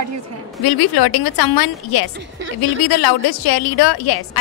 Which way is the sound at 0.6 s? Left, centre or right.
Left.